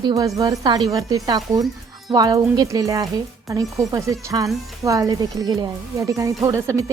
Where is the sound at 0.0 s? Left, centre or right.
Centre.